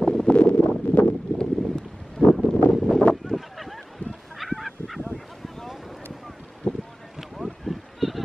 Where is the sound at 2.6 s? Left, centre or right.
Left.